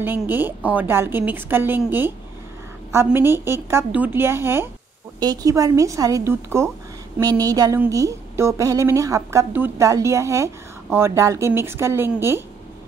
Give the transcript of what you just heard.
लेंगे और डाल के मिक्स कर लेंगे। अब मैंने 1 कप दूध लिया है। एक ही बार में सारे दूध को मैं नहीं डालूंगी, तो पहले मैंने हाफ कप दूध डाल दिया है और डाल के मिक्स कर लेंगे।